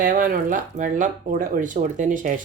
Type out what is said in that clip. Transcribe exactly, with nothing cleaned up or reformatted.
വേവാനുള്ള വെള്ളം കൂടെ ഒഴിച്ചു കൊടുത്തതിന് ശേഷം.